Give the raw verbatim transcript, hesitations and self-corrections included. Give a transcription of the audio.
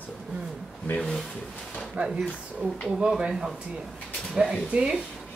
嗯。没有问题。 But he's o- overall very healthy, ah. Very Okay. active.